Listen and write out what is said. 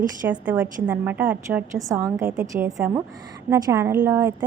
చేస్తే వచ్చిందనమాట. అచ్చు అచ్చు సాంగ్ అయితే చేసాము. నా ఛానల్లో అయితే.